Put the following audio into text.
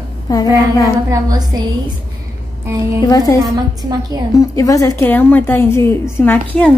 Pra gravar pra vocês. E vocês tá se maquiando. E vocês queriam muito a gente se maquiando,